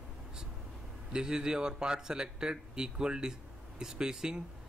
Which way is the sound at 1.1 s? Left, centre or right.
Centre.